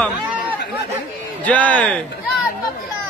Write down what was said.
जय।